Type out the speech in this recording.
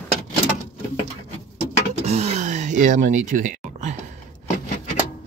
Yeah, I'm gonna need two hands.